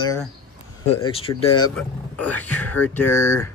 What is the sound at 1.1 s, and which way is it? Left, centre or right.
Speech, left.